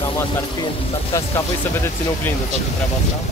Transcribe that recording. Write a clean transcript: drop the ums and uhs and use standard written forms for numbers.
Cam asta ar fi, s-ar putea ca voi să vedeți în oglindă toată treaba asta.